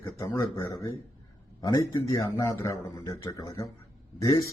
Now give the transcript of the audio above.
தமிழர் பேரவை, அனைத்திந்திய அண்ணா திராவிட முன்னேற்றக் கழகம், தேசிய.